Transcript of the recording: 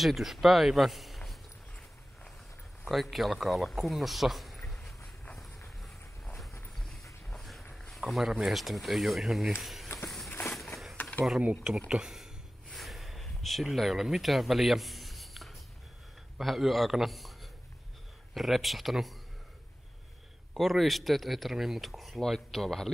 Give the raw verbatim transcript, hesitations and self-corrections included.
Esityspäivä. Kaikki alkaa olla kunnossa. Kameramiehestä nyt ei ole ihan niin varmuutta, mutta sillä ei ole mitään väliä. Vähän yöaikana repsahtanut koristeet, ei tarvii muuta kuin laittoa vähän.